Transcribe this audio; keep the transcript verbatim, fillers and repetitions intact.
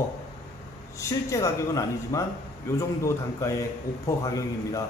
실제 가격은 아니지만 요 정도 단가의 오퍼 가격입니다.